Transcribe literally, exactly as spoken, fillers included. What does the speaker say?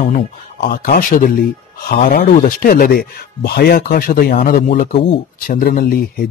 ಆಕಾಶದಲ್ಲಿ ಹಾರಾಡುವುದಷ್ಟೇ ಅಲ್ಲದೆ ಬಾಹ್ಯಾಕಾಶದ ಯಾನದ ಮೂಲಕವೂ ಚಂದ್ರನಲ್ಲಿ.